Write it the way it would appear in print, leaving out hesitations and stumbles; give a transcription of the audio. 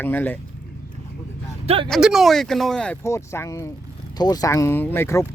นั่นแหละ ก็หน่อย ก็หน่อย ไอ้โพดสั่ง โทรสั่งไม่ครบ